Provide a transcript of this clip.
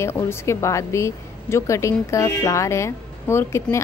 और उसके बाद भी जो कटिंग का फ्लावर है और कितने।